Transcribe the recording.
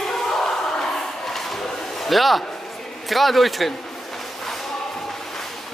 Ja, gerade durchtreten.